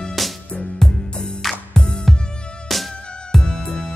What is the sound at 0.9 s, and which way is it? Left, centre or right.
Music, left.